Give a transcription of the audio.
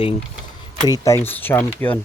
3 times champion.